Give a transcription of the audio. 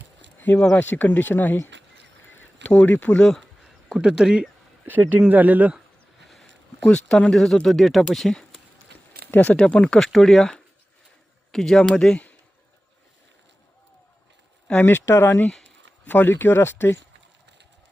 हे बघा, अशी कंडिशन आहे. थोडी फुलं कुठंतरी सेटिंग झालेलं कुजताना दिसत होतं देठापाशी. त्यासाठी आपण कस्टोडिया की ज्यामध्ये ॲमिस्टार आणि फॉलिक्युअर असते.